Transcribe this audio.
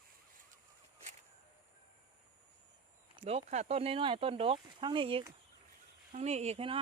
ดกค่ะ ต้นน้อยๆ ต้นดก ทางนี้อีก ทางนี้อีกพี่น้อง